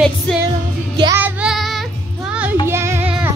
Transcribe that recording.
Mix it all together, oh yeah.